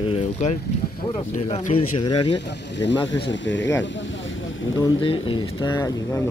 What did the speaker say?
Local de la Agencia Agraria de Majes El Pedregal, donde está llegando.